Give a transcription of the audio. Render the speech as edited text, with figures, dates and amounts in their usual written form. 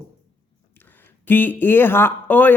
की ए हा अ.